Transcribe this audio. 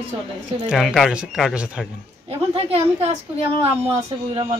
চলে চলে যায়। এখন কার কাছে থাকেন? এখন থাকে আমি কাজ করি, আমার আম্মু আছে বুড়া।